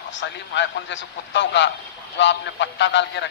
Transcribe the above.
सलीम है कौन जैसे कुत्तों का जो आपने पट्टा डाल के।